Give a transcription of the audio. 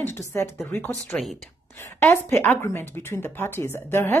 To set the record straight. As per agreement between the parties, there has